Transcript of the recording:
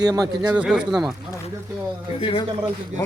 అమ్మా, కింద వేసుకొచ్చుకుందామా? మన వీడియో కెమెరాలు చెక్.